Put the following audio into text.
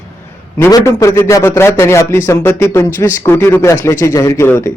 निवडणूक प्रतिज्ञापत्रात त्यांनी आपली संपत्ती 25 कोटी रुपये असल्याचे जाहीर केले होते.